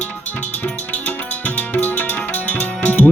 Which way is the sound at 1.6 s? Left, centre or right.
Left.